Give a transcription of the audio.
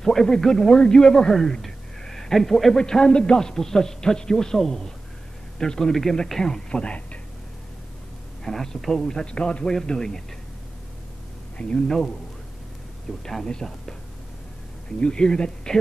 For every good word you ever heard, and for every time the gospel touched your soul, there's going to be given account for that. And I suppose that's God's way of doing it. And you know your time is up. And you hear that